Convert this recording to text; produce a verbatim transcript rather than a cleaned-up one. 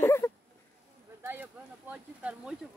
¿Verdad? Yo pues no puedo chistar mucho.